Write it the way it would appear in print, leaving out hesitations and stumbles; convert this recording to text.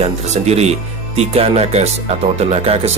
Tersendiri, 3 nakes atau tenaga kesehatan.